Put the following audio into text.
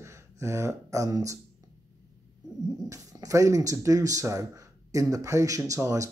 And failing to do so in the patient's eyes.